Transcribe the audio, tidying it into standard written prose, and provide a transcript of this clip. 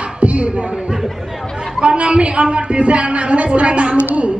Kono mi ana desa anakmu kurang. Kami.